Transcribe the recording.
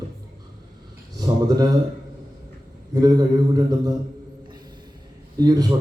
സമദിന് ഇങ്ങനൊരു കഴിവ് കൂടി ഉണ്ടെന്ന് ഈ ഒരു ഷോർട്ട്.